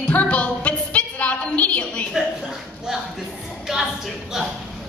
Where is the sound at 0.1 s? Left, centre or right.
Left.